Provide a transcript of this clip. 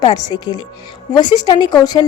बारसे केले. वसिष्ठ आणि कौशल्य.